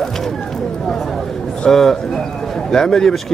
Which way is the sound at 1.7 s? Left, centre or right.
Centre.